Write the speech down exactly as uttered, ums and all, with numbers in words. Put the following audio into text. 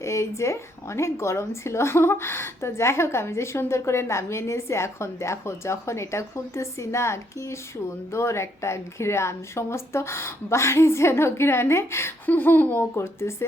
এই যে অনেক গরম ছিল। তো যাই হোক, আমি যে সুন্দর করে নামিয়ে নিয়েছি। এখন দেখো যখন এটা খুলতেছি না, কি সুন্দর একটা ঘ্রাণ, সমস্ত বাড়ি যেন ঘ্রাণে মোমো করতেছে।